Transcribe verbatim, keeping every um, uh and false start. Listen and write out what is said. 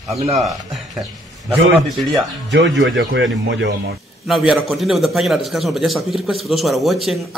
Amina. Nasoma Biblia. George Wajackoyah ni mmoja wa Now we are continuing with the panel discussion, but just a quick request for those who are watching.